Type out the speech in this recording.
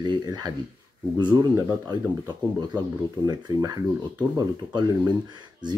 للحديد. وجذور النبات أيضا بتقوم بإطلاق بروتونات في محلول التربة لتقلل من.